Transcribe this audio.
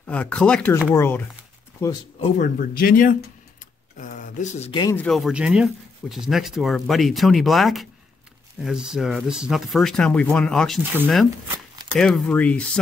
Collector's World, close over in Virginia. This is Gainesville, Virginia, which is next to our buddy Tony Black. As this is not the first time we've won auctions from them. Every